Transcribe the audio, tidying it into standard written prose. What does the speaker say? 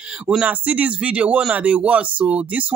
Una see this video wey una dey watch so, this.